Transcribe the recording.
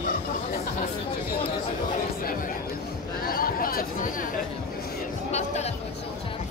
A telefon sincsen.